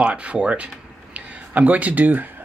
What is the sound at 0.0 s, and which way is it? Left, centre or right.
Speech, centre.